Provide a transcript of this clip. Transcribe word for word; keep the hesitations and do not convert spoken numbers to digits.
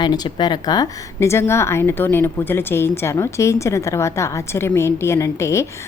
ఆయన చెప్పారక్క. నిజంగా ఆయనతో నేను పూజలు చేయించాను. చేయించిన తర్వాత ఆశ్చర్యం ఏంటి అని అంటే,